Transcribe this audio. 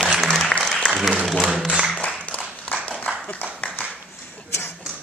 He wrote the words.